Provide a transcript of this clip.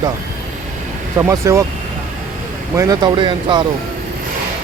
समाजसेवक महेंद्र तावडे यांचा आरोप.